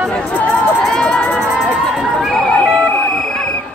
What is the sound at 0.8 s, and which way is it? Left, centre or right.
Run, centre.